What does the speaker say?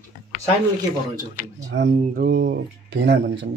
साइनोले के बनाउँछ? हाम्रो भेना भन्छौँ।